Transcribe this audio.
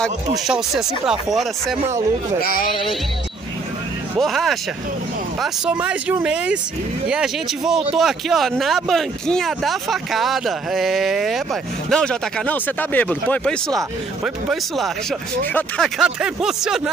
Puxar você assim pra fora, você é maluco, velho. Borracha, passou mais de um mês e a gente voltou aqui, ó, na banquinha da facada. É, pai. Não, JK, não, você tá bêbado. Põe isso lá. Põe isso lá. JK tá emocionado.